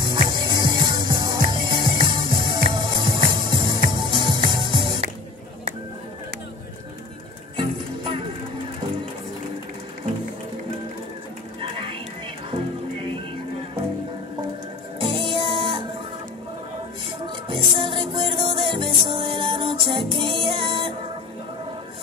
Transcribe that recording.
Ella le pesa el recuerdo del beso de la noche aquella.